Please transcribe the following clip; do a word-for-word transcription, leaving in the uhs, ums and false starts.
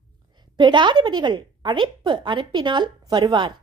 பீடாதிபதிகள் அழைப்பு அனுப்பினால் வருவார்.